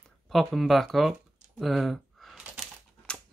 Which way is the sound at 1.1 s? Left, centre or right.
Centre.